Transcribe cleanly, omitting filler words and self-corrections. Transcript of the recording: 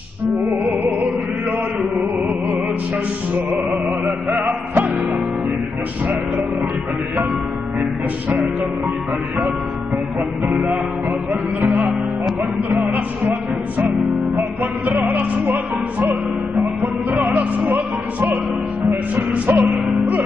Sulla luce sole che afferra il mio scettro ribellion, il mio scettro ribellion, poco andrà, poco andrà, poco andrà la sua canzone, poco andrà la sua canzone, poco andrà la sua canzone, e sul sol.